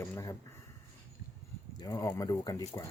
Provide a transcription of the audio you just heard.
นะครับ เดี๋ยวออกมาดูกันดีกว่า